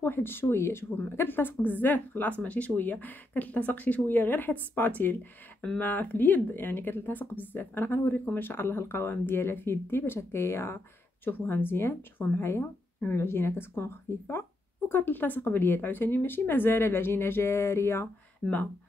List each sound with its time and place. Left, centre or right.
0.0 s speech: left
18.4 s speech: centre